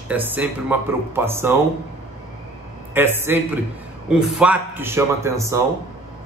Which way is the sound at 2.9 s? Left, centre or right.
Centre.